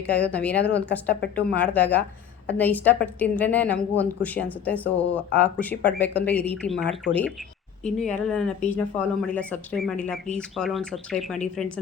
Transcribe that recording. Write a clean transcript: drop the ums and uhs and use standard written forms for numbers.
ನಾವೇನಾದರೂ ಒಂದು ಕಷ್ಟಪಟ್ಟು ಮಾಡಿದಾಗ ಅದನ್ನ ಇಷ್ಟಪಟ್ಟು ತಿಂದ್ರೇ ನಮಗೂ ಒಂದು ಖುಷಿ ಅನಿಸುತ್ತೆ. ಸೊ ಆ ಖುಷಿ ಪಡಬೇಕಂದ್ರೆ ಈ ರೀತಿ ಮಾಡಿಕೊಡಿ. ಇನ್ನು ಯಾರೆಲ್ಲ ನನ್ನ ಪೇಜ್ನ ಫಾಲೋ ಮಾಡಿಲ್ಲ, ಸಬ್ಸ್ಕ್ರೈಬ್ ಮಾಡಿಲ್ಲ, please follow and subscribe ಮಾಡಿ ಫ್ರೆಂಡ್ಸ್.